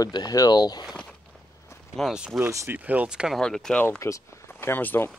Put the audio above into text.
The hill. I'm on this really steep hill. It's kind of hard to tell because cameras don't